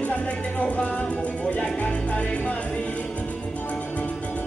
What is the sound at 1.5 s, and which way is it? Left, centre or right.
Music, left.